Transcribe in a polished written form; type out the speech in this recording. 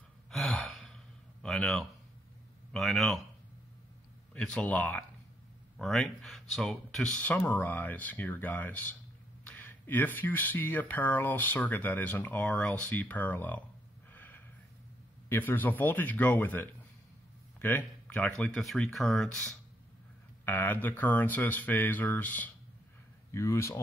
I know. It's a lot. All right? So to summarize here, guys, if you see a parallel circuit that is an RLC parallel, if there's a voltage, go with it. Okay? Calculate the three currents, add the currents as phasors, use